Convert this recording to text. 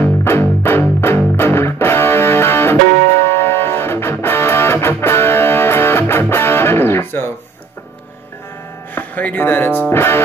So, how you do that is.